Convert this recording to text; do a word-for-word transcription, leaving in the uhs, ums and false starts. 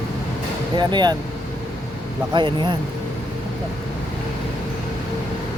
Eh ano yan? Lakay, ano yan?